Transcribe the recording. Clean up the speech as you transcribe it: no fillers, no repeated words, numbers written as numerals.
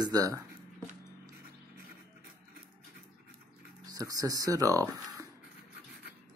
The successor of.